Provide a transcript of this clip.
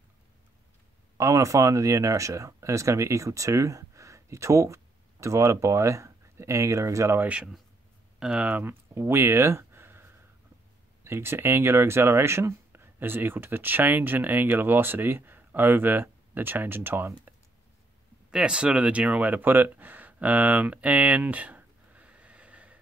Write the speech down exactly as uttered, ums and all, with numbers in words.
I want to find the inertia, and it's going to be equal to the torque divided by the angular acceleration, um, where the angular acceleration is equal to the change in angular velocity over the change in time. That's sort of the general way to put it. Um, and